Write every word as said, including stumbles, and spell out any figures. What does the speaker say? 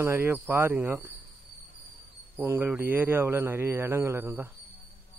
நிறைய பாருங்க. உங்களுடைய ஏரியாவில் நிறைய இடங்கள் இருந்தால்.